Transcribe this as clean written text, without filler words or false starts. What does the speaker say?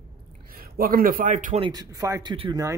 Welcome to 5229.